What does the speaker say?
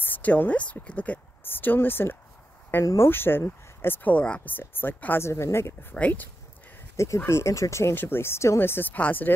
Stillness, we could look at stillness and motion as polar opposites, like positive and negative, right? They could be interchangeably. Stillness is positive.